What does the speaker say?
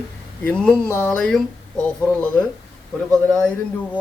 ഇന്നും നാളെയും ഓഫറുള്ളത് ഒരു 10,000 രൂപ.